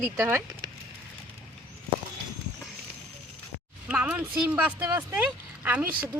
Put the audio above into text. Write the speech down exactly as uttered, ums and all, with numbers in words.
দিতে হয়। মামন সিম বাছতে বাছতে আমি শুধু।